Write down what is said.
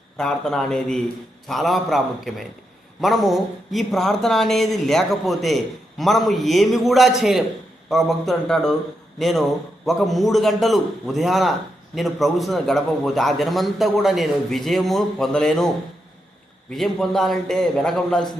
ప్రార్థన అనేది చాలా ప్రాముఖ్యమైనది. మనము ఈ ప్రార్థన అనేది లేకపోతే మనము ఏమి కూడా చేయలేం. ఒక భక్తుడు అంటాడు, నేను ఒక 3 గంటలు ఉదయాన నేను ప్రభుత్వం గడపకపోతే ఆ దినమంతా కూడా నేను విజయము పొందలేను. విజయం పొందాలంటే వెనక ఉండాల్సింది.